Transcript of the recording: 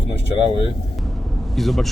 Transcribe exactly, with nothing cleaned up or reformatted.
Ścierały. I zobaczyłem.